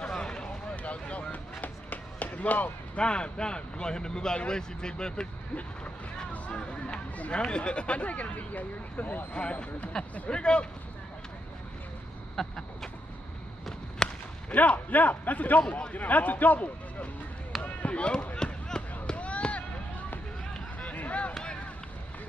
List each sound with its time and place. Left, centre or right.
0.1 s a sound: left
0.8 s chop: left
3.0 s speech: left
6.3 s speech: left
9.3 s speech: left
12.4 s vehicle: centre
14.0 s whip: centre
14.5 s a man's voice: left
17.6 s basketball bounce: left
19.0 s run: left
20.8 s a sound: left